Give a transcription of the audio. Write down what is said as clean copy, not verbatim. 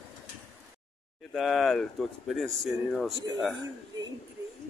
¿Qué tal tu experiencia, Ninoska? Increíble, increíble.